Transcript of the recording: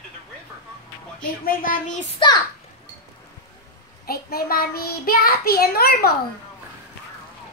Make my mommy stop. Make my mommy be happy and normal.